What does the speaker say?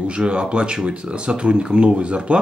Уже оплачивать сотрудникам новые зарплаты.